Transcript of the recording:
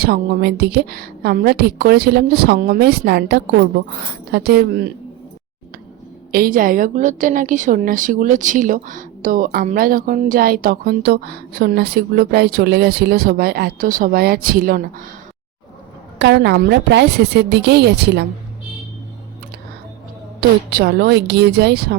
সঙ্গমের দিকে। আমরা ঠিক করেছিলাম যে সঙ্গমেই স্নানটা করব। তাতে এই জায়গাগুলোতে নাকি সন্ন্যাসীগুলো ছিল। তো আমরা যখন যাই তখন তো সন্ন্যাসীগুলো প্রায় চলে গেছিলো সবাই, এত সবাই আর ছিল না, কারণ আমরা প্রায় শেষের দিকেই গেছিলাম। তো চলো এগিয়ে যাই।